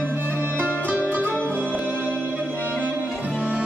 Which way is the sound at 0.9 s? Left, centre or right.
Right.